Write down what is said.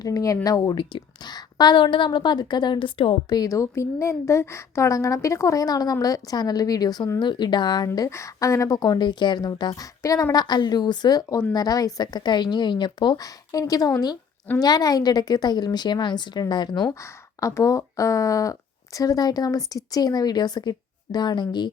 എന്നെ ഓടിക്കും. അപ്പോൾ അതുകൊണ്ട് നമ്മൾ പതുക്കെ അതുകൊണ്ട് സ്റ്റോപ്പ് ചെയ്തു. പിന്നെ എന്ത് തുടങ്ങണം, പിന്നെ കുറേ നാൾ നമ്മൾ ചാനലിൽ വീഡിയോസ് ഒന്നും ഇടാണ്ട് അങ്ങനെ പൊയ്ക്കൊണ്ടിരിക്കുകയായിരുന്നു കേട്ടോ. പിന്നെ നമ്മുടെ അല്ലൂസ് 1.5 വയസ്സൊക്കെ കഴിഞ്ഞപ്പോൾ എനിക്ക് തോന്നി, ഞാൻ അതിന്റെ ഇടയ്ക്ക് തയ്യൽ മെഷീൻ വാങ്ങിച്ചിട്ടുണ്ടായിരുന്നു. അപ്പോൾ ചെറുതായിട്ട് നമ്മൾ സ്റ്റിച്ച് ചെയ്യുന്ന വീഡിയോസൊക്കെ ഇടുകയാണെങ്കിൽ.